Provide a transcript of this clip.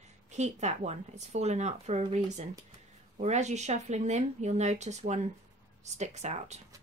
Keep that one. It's fallen out for a reason. Or as you're shuffling them, you'll notice one sticks out.